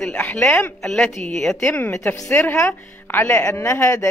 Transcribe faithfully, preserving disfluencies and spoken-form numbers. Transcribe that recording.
الأحلام التي يتم تفسيرها على أنها.